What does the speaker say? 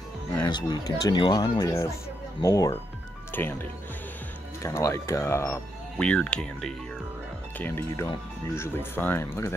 As we continue on, we have more candy. Kind of like weird candy or candy you don't usually find. Look at that.